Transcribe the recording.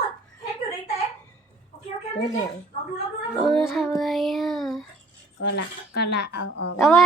เค้กอยู่ในเต็นท์โอเคโอเค เดี๋ยว ลองดูลองดูลองดู เออทำอะไรอ่ะ ก็ละเอาออก แล้วว่า